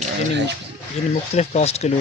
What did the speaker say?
यानी मुख्तलिफ कास्ट के लोग।